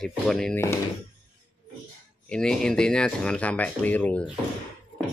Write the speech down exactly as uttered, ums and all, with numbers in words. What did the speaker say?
Sibon ini. Ini intinya jangan sampai keliru.